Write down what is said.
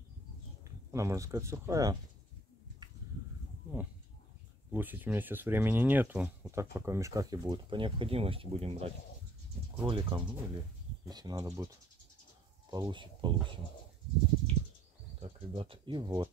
Она, можно сказать, сухая. Ну, лущить у меня сейчас времени нету. Вот так пока в мешках и будет. По необходимости будем брать кроликам. Ну, или если надо будет полусить, полусим. Так, ребята, и вот.